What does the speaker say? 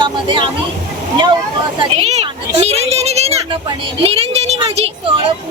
मध्ये आम्ही या उपवासाची सांगता निरंजनी दे ना. पूर्णपणे निरंजनी माझी. सोहळं.